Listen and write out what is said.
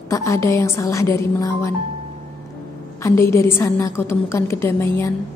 Tak ada yang salah dari melawan. Andai dari sana kau temukan kedamaian.